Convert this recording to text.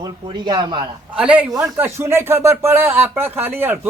પૂરી ગયા મારા. અલે ઈવન કશું નહીં ખબર પડે, આપણા ખાલી અડધો.